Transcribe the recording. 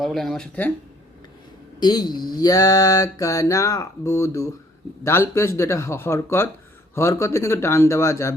বলেন আমার সাথে, ইয়াকা না'বুদু। দাল পেশ যেটা হরকত, হরকতে কিন্তু টান দেওয়া যাবে।